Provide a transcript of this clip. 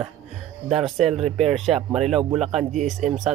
Darcel Repair Shop, Marilao, Bulacan, GSM.